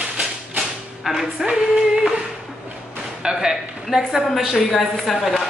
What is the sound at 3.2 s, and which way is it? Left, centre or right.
A woman's voice, centre.